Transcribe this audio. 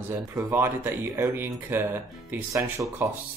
provided that you only incur the essential costs.